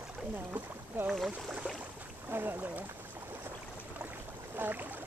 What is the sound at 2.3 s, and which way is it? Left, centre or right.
Speech, right.